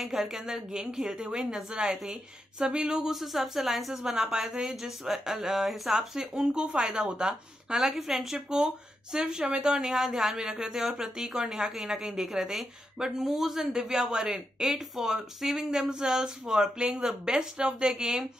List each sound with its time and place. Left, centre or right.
0.0 s a woman's voice: centre
3.1 s a woman's voice: centre